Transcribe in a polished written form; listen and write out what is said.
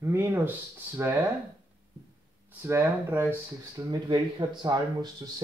Minus 2 32. Mit welcher Zahl musst du